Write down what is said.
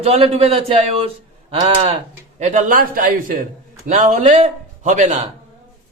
জলে ডুবে যাচ্ছে আয়ুষ। হ্যাঁ, এটা লাস্ট আয়ুষের, না হলে হবে না।